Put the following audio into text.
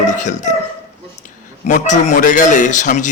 খেলতেন। মট্টু মরে গেলে স্বামীজি।